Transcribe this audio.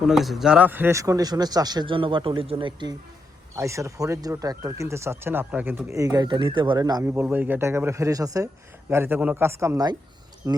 কোনো কিছু। যারা ফ্রেশ কন্ডিশনে চাষের জন্য বা টলির জন্য একটি আইসার 480 ট্র্যাক্টর কিনতে চাচ্ছেন, আপনারা কিন্তু এই গাড়িটা নিতে পারেন। আমি বলবো এই গাড়িটা একেবারে ফ্রেশ আছে, গাড়িতে কোনো কাজ কাম নাই।